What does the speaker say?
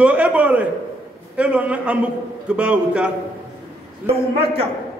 To ebore elonga ambuk ke bawuta. Lewu Makka.